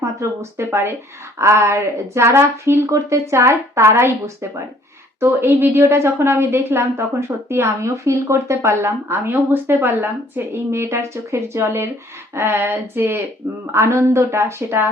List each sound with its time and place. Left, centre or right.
0.0 s a woman's voice: right
10.5 s a woman's voice: right
13.7 s a woman's voice: right